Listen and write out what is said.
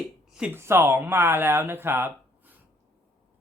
12 มาแล้วนะครับ